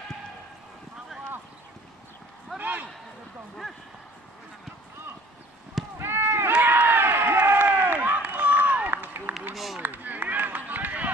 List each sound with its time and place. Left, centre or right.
2.6 s a man's voice: right
5.9 s run: right
6.6 s run: right